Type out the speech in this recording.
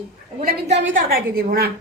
এগুলো কিন্তু আমি তরকারিতে দেবো না।